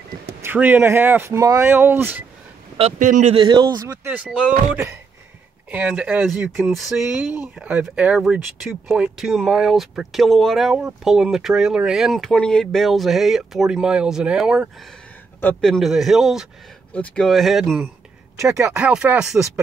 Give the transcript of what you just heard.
3.5 miles up into the hills with this load. And as you can see, I've averaged 2.2 miles per kilowatt hour pulling the trailer and 28 bales of hay at 40 miles an hour up into the hills. Let's go ahead and check out how fast this